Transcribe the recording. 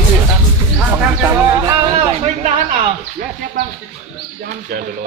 Perintahan, Al. Ya, siap, Bang. Jangan dulu.